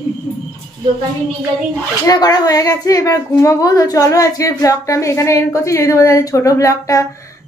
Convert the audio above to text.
দোকানে নিয়ে গেলেই। বিছানা করা হয়ে গেছে, এবার ঘুমাবো। তো চলো আজকের ব্লগটা আমি এখানে এন্ড করছি। যদি তোমাদের ছোট ব্লগটা